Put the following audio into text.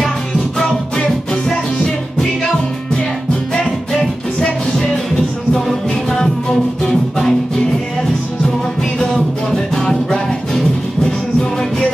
Got this broke with possession. We gon' get that next section. This one's gonna be my motorbike. Yeah, this one's gonna be the one that I ride. This one's gonna get.